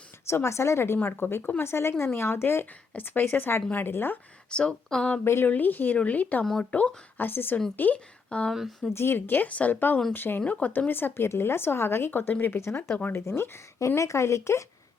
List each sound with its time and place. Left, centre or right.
0.3 s a woman's voice: left
4.5 s speech: centre
5.2 s a woman's voice: left
5.5 s a woman's voice: left
6.4 s speech: centre
6.7 s a woman's voice: left
8.5 s speech: centre
8.9 s a woman's voice: left
13.1 s speech: left